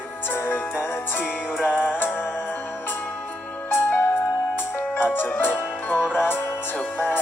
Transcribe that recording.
เธอนะที่รัก อาจจะเป็นเพราะรักเธอมาก